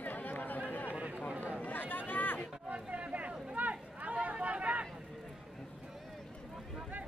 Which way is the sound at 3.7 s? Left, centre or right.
Right.